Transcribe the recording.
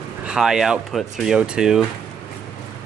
High output 302.